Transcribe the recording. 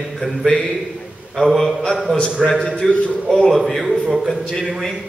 Convey our utmost gratitude to all of you for continuing.